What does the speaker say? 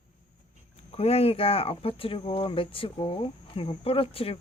고양이가 엎어뜨리고 맺히고 뭐 부러뜨리고.